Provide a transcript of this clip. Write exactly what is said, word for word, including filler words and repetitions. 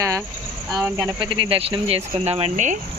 ఆ, గణపతిని దర్శనం చేసుకుందామండి.